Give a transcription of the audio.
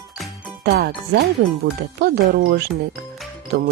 Так, зайвим буде подорожник, тому